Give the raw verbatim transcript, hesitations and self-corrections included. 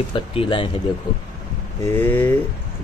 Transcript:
पत्ती लाए हैं देखो। ए।